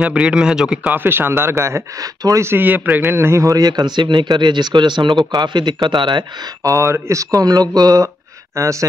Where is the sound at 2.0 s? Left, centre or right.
Right.